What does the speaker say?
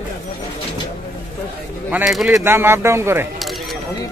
মানে এগুলি দাম আপ ডাউন করে।